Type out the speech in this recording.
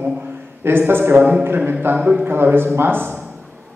Estas que van incrementando y cada vez más.